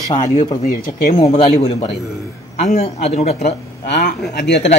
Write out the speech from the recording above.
ആലുവയെ പ്രതിനിധീകരിച്ച K Muhammad Ali പോലും പറയുന്നത്. അങ്ങ് അതിനോട് എത്ര അദ്ദേഹത്തിന്റെ